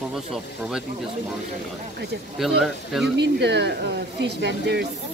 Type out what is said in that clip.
Purpose of providing this small ration card. Acha. So you mean the fish vendors?